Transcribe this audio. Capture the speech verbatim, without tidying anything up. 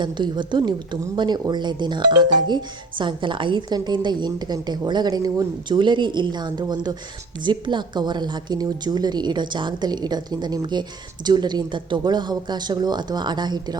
ಅಂತೂ ಇವತ್ತು ನೀವು ತುಂಬಾ ಒಳ್ಳೆಯ ದಿನ. ಹಾಗಾಗಿ ಸಾಯಂಕಾಲ ಐದು ಗಂಟೆಯಿಂದ ಎಂಟು ಗಂಟೆ ಒಳಗಡೆ ನೀವು ಜ್ಯುವೆಲರಿ ಇಲ್ಲ ಅಂದರೂ ಒಂದು ಜಿಪ್ ಲಾಕ್ ಕವರಲ್ಲಿ ಹಾಕಿ ನೀವು ಜ್ಯುವೆಲರಿ ಇಡೋ ಜಾಗದಲ್ಲಿ ಇಡೋದ್ರಿಂದ ನಿಮಗೆ ಜ್ಯುವೆಲರಿ ಅಂತ ತೊಗೊಳ್ಳೋ ಅವಕಾಶಗಳು ಅಥವಾ ಅಡ ಇಟ್ಟಿರೋ.